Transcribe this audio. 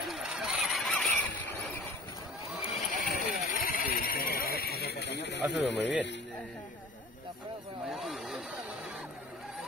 Ha subido muy bien.